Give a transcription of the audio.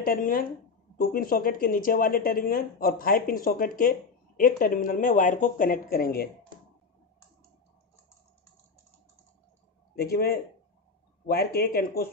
Terminal, 2 pin socket के नीचे वाले टर्मिनल और 5 पिन सॉकेट के एक टर्मिनल में वायर को कनेक्ट करेंगे। देखिए मैं वायर के एक एंड को